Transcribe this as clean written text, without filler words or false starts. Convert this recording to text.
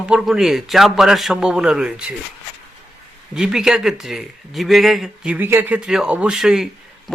সম্পর্ক নিয়ে চাপ বাড়ার সম্ভাবনা রয়েছে। জীবিকা ক্ষেত্রে অবশ্যই।